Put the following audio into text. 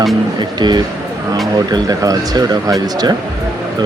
একটি হোটেল দেখা যাচ্ছে, ওটা 5 স্টার। তো।